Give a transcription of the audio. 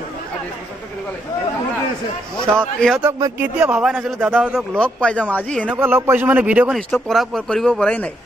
চাওক, ইহঁতক মই কেতিয়া ভবাই নাছিলোঁ দাদাহঁতক লগ পাই যাম। আজি এনেকুৱা লগ পাইছোঁ, মানে ভিডিঅ'খন ষ্টপ কৰিব পৰাই নাই।